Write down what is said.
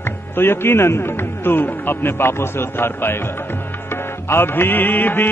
तो यकीनन तू अपने पापों से उद्धार पाएगा। अभी भी।